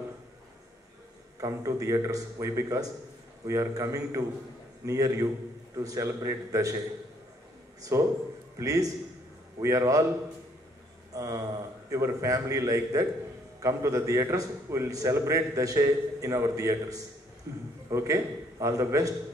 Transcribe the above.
Come to theatres. Why? Because we are coming to near you to celebrate Dashain. So please, we are all your family like that. Come to the theatres. We'll celebrate Dashain in our theatres. Okay, all the best.